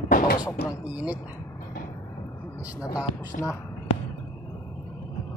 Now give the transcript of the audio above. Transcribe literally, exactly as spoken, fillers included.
Oh, sobrang init. Is natapos na.